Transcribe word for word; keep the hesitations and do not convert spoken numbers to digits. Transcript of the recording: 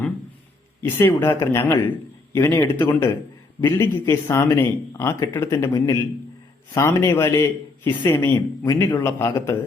इसे उठाकर ഞങ്ങൾ ഇവനെ എടുത്തുകൊണ്ട്, बिल्डिंग के सामने ആ കെട്ടിടത്തിന്റെ മുന്നിൽ, सामने वाले हिस्से में മുന്നിലുള്ള ഭാഗത്ത്.